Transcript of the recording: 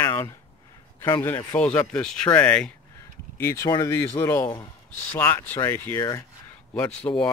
Down, comes and it fills up this tray. Each one of these little slots right here lets the water.